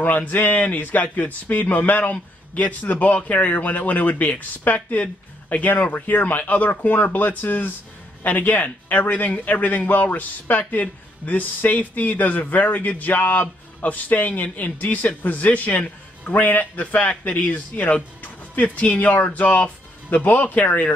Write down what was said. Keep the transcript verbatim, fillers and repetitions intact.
Runs in, he's got good speed, momentum, gets to the ball carrier when it, when it would be expected. Again, over here, my other corner blitzes. And again, everything, everything well respected. This safety does a very good job of staying in, in decent position. Granted, the fact that he's, you know, fifteen yards off the ball carrier.